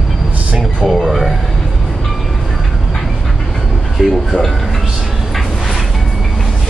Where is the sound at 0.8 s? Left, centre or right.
Centre.